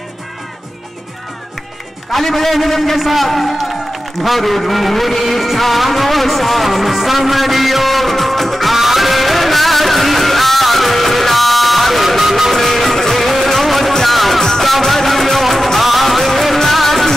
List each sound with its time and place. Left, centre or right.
2.1 s a man's voice: centre
5.4 s music: centre
8.7 s music: centre
12.2 s music: centre
12.5 s music: centre